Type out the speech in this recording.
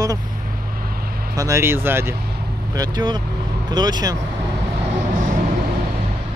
Фонари сзади протер. Короче,